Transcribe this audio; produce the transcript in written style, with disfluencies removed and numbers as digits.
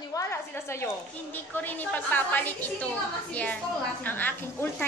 Niwala sila sa'yo. Hindi ko rin ipagpapalit ito. Yan. Ang aking ultra.